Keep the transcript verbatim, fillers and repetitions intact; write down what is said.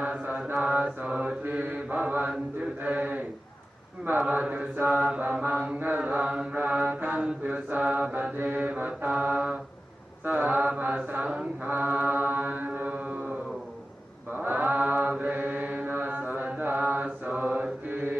Sada Soti Bhavantu Te. Bhavatu Sabba Mangalam Rakantu Sabba Devata Sabba Sanghanu Bhavena Sada Soti.